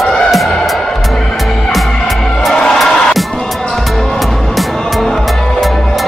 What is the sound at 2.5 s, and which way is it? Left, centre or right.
Music, left.